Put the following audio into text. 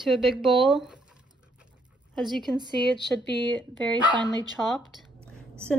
To a big bowl. As you can see, it should be very finely chopped. So